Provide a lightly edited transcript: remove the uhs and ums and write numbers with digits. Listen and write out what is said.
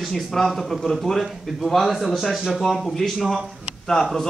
Справ та прокуратури відбувалися лише шляхом публічного та прозорого.